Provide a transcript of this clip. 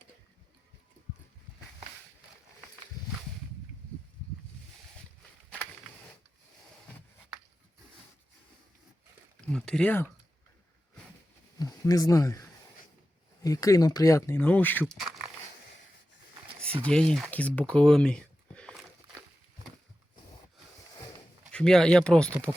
Матеріал. Не знаю. Який, но приятный на ощупь. Сидіння такі з боковими. Я просто.